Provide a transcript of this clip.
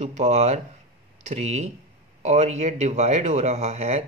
To power 3 और ये divide हो रहा है।